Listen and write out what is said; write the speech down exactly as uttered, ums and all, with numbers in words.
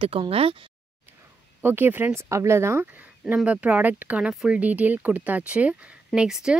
எடுத்துக்கோங்க. Okay friends, அவ்வளோதான். நம்ம ப்ராடக்ட்கான ஃபுல் டீட்டெயில் கொடுத்தாச்சு. நெக்ஸ்ட்டு.